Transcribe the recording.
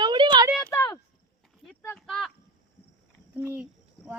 एवढी वाडी येतं इथं का तुम्ही?